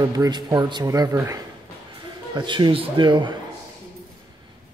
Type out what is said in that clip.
Bridge parts or whatever I choose to do.